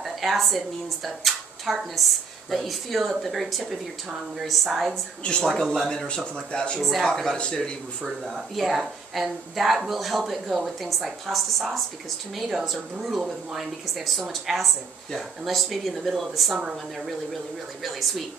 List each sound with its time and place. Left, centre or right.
0.0 s a woman's voice: centre
5.5 s speech: centre
6.8 s a man's voice: centre
8.0 s speech: centre
17.8 s speech: centre